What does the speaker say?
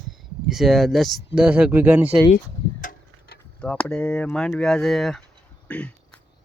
એ છે 10 વીઘાની છે એ. તો આપણે માંડવી આજે.